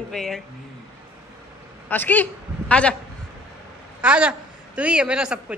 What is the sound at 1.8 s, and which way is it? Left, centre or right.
A man's voice, centre.